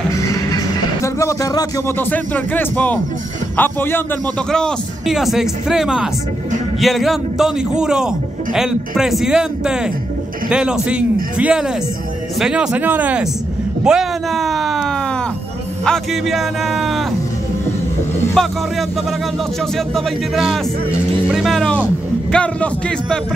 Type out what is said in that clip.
El Globo Terráqueo, Motocentro El Crespo, apoyando el motocross, ligas extremas. Y el gran Tony Juro, el presidente de los infieles. Señores, señores, buena. Aquí viene. Va corriendo para acá el 823. Primero, Carlos Quispe.